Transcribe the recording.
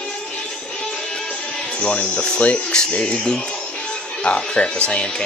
If you want him to flex, there you go. Ah, crap, his hand can't.